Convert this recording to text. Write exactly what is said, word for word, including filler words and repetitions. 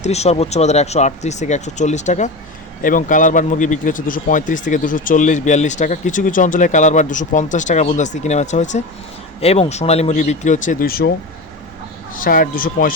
ত্রিশ, সর্বোচ্চ বাজার একশো আটত্রিশ থেকে একশো চল্লিশ টাকা। এবং কালার বার্ড মুরগি বিক্রি হচ্ছে দুশো পঁয়ত্রিশ থেকে দুশো চল্লিশ বিয়াল্লিশ টাকা। কিছু কিছু অঞ্চলে কালার বার্ড দুশো পঞ্চাশ টাকা পর্যন্ত আজকে কিনে বেচা হয়েছে। এবং সোনালী মুরগি বিক্রি হচ্ছে দুশো ষাট, দুশো পঁয়ষট্টি।